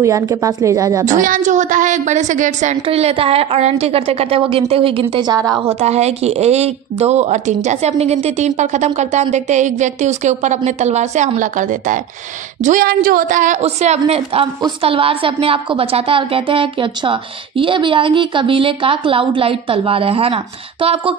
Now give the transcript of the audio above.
झुयान के पास ले जाया जाता है। झुयान जो होता है एक बड़े से गेट से एंट्री लेता है और एंट्री करते करते वो गिनते हुए गिनते जा रहा होता है कि 1, 2 और 3। जैसे अपनी गिनती 3 पर खत्म करता है, हम देखते हैं एक व्यक्ति उसके ऊपर अपने तलवार से हमला कर देता है। झुयान जो होता है उससे अपने उस तलवार से अपने आप को बचाता है और कहते हैं कि अच्छा ये बियांगी कबीले का क्लाउड लाइट तलवार है ना, तो आपको।